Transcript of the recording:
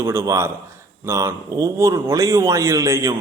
விடுவார். நான் ஒவ்வொரு நுழைவாயிலேயும்.